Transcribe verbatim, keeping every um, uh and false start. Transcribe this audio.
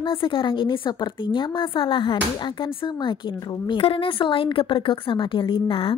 Nah, sekarang ini sepertinya masalah Hani akan semakin rumit. Karena selain kepergok sama Delina,